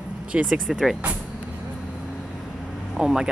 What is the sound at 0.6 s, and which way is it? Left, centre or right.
Speech, centre.